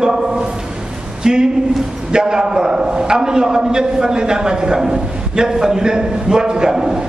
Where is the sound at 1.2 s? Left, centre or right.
Right.